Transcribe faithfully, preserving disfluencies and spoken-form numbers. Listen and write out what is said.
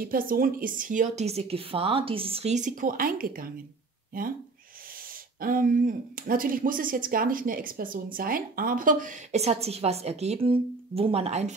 Die Person ist hier diese Gefahr, dieses Risiko eingegangen. Ja? Ähm, natürlich muss es jetzt gar nicht eine Ex-Person sein, aber es hat sich was ergeben, wo man einfach